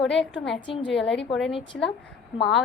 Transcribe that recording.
করে একটু matching jewellery পরে নিচ্ছিলাম। মা।